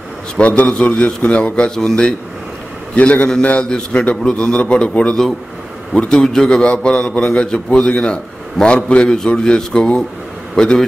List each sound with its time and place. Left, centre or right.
0.4 s a man's voice: left
3.0 s a man's voice: left